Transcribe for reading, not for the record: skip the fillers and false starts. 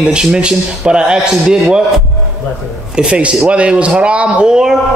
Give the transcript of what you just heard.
That you mentioned, but I actually did what? Efface it. Whether it was haram or